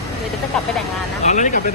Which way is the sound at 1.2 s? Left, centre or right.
Left.